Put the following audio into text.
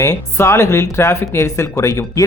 சாலைகளில் டிராபிக் நெரிசல் குறையும்.